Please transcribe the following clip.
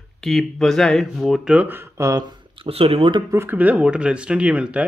की बजाय water proof की बजाय वाटर रेजिस्टेंट ये मिलता है।